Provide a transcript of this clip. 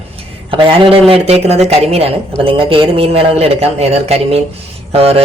അപ്പോൾ ഞാനിവിടെ ഇന്ന് എടുത്തേക്കുന്നത് കരിമീനാണ്. അപ്പോൾ നിങ്ങൾക്ക് ഏത് മീൻ വേണമെങ്കിലും എടുക്കാം. ഏതാ കരിമീൻ ഓർ.